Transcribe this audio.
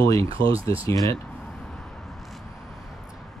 Fully enclosed this unit.